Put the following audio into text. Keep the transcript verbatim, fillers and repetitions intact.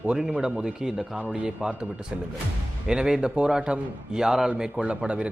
ஒரு நிமிடம் ஒதுக்கி இந்த காணொலியை பார்த்துவிட்டு செல்லுங்கள். எனவே இந்த போராட்டம் யாரால் மேற்கொள்ளப்படவிருக்கிறது?